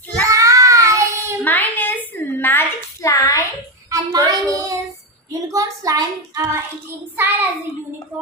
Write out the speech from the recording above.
Slime. Mine is magic slime. And mine is unicorn slime. It inside as a unicorn.